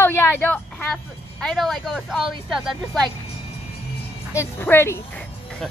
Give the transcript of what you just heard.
Oh yeah, I don't have, I know like almost all these stuff. I'm just like, it's pretty.